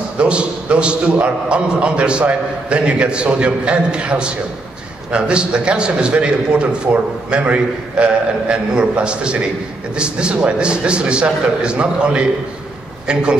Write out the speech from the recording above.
Those two are on their side, then you get sodium and calcium. Now, the calcium is very important for memory and neuroplasticity. This is why this receptor is not only in control.